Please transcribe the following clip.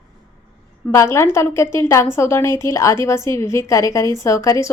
बागलाण तालुक्यातील डांगसौंदाणे येथील आदिवासी विविध कार्यकारी सहकारी.